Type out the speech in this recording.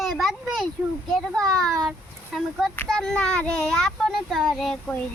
বাঁধবে সুখের ঘর, আমি করতাম না রে আপন তরে কই।